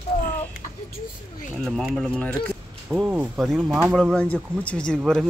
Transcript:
நல்ல மாம்பழம்லாம் இருக்குது. ஓ, பார்த்தீங்கன்னா மாம்பழம்லாம் இங்கே குமிச்சு வச்சிருக்கு பாருங்க.